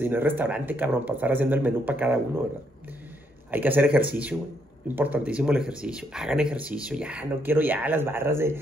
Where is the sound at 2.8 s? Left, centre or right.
Centre.